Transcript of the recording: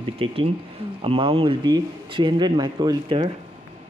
Be taking. Amount will be 300 microliter.